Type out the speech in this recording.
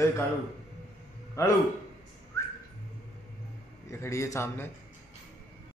कालू कालू ये खड़ी है सामने।